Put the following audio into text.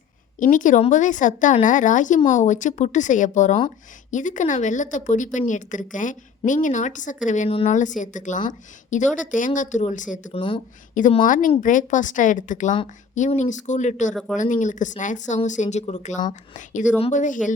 இன்றைக்கி ரொம்பவே சத்தான ராகி மாவு வச்சு புட்டு செய்ய போகிறோம். இதுக்கு நான் வெல்லத்தை பொடி பண்ணி எடுத்திருக்கேன். நீங்கள் நாட்டு சர்க்கரை வேணும்னாலும் சேர்த்துக்கலாம். இதோட தேங்காய் துருவல் சேர்த்துக்கணும். இது மார்னிங் பிரேக்ஃபாஸ்ட்டாக எடுத்துக்கலாம். ஈவினிங் ஸ்கூல் விட்டு வர்ற குழந்தைங்களுக்கு ஸ்நாக்ஸாகவும் செஞ்சு கொடுக்கலாம். இது ரொம்பவே.